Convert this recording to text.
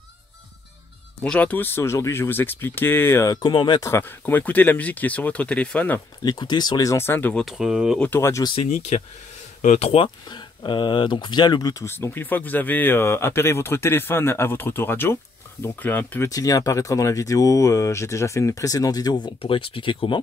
Bonjour à tous, aujourd'hui je vais vous expliquer comment écouter la musique qui est sur votre téléphone, l'écouter sur les enceintes de votre autoradio Scénic 3, donc via le Bluetooth. Donc une fois que vous avez appairé votre téléphone à votre autoradio, donc un petit lien apparaîtra dans la vidéo, j'ai déjà fait une précédente vidéo pour expliquer comment.